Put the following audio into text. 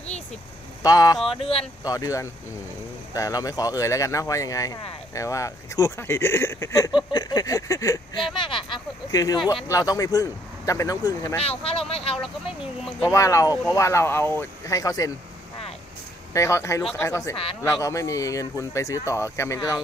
20 ต่อ ต่อเดือน ต่อเดือนแต่เราไม่ขอเอ่ยแล้วกันนะว่ายังไง ใช่ แต่ว่ากู้ใคร แย่มากอ่ะ คือ ว่างั้น เราต้องไม่พึ่งจำเป็นต้องพึ่งใช่ไหม เอาถ้าเราไม่เอาเราก็ไม่มีเงิน เพราะว่าเราเอาให้เขาเซ็น ใช่ ให้ลูก เราก็ ให้เขาเซ็น สงสารไง เราก็ไม่มีเงินทุนไปซื้อต่อแคมเมนก็ต้อง